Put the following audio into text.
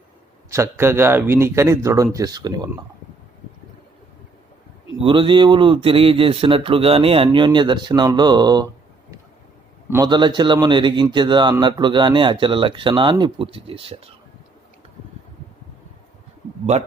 చక్కగా వినికని దృఢం చేసుకుని ఉన్నాం. గురుదేవులు తెలియజేసినట్లుగానే అన్యోన్య దర్శనంలో మొదలచలమును ఎరిగించేదా అన్నట్లుగానే అచల లక్షణాన్ని పూర్తి చేశారు.